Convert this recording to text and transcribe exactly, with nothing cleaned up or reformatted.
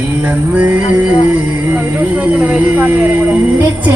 എന്റെ.